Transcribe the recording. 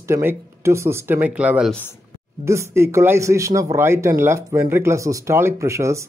Systemic to systemic levels. This equalization of right and left ventricular systolic pressures